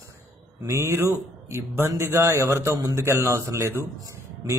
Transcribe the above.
మీరు ఇబ్బందిగా ఎవరితో ముందుకెళ్ళిన అవసరం లేదు. మీ